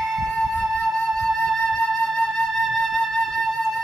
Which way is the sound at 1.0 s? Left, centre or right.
Centre.